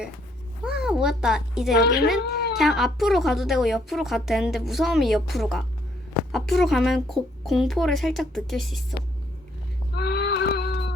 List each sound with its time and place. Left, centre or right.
0.6 s a child's voice: centre
1.7 s a woman's voice: left
2.6 s a woman's voice: centre
9.9 s a sound: left